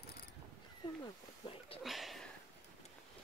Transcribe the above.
Film my workmate.